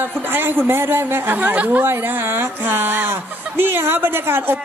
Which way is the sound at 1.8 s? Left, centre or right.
Right.